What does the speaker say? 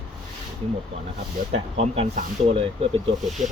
ทิ้งหมดก่อนนะครับ เดี๋ยวแตะพร้อมกัน 3 ตัวเลยเพื่อเป็นตัวเปรียบเทียบ